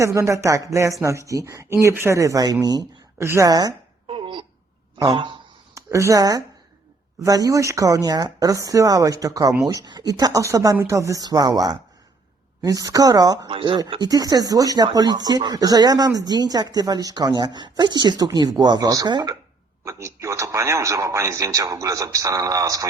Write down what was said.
Wygląda tak, dla jasności, i nie przerywaj mi, że... O, że waliłeś konia, rozsyłałeś to komuś i ta osoba mi to wysłała. Więc skoro No i i ty chcesz złościć na policję, że ja mam zdjęcia, jak ty walisz konia. Weź ty się stuknij w głowę, okej? Super. Zdziwiło to panią, że ma pani zdjęcia w ogóle zapisane na swoim